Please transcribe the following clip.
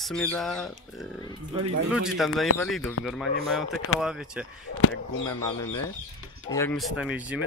W sumie dla ludzi tam, dla inwalidów. Normalnie mają te koła, wiecie, jak gumę mamy my. I jak my sobie tam jeździmy,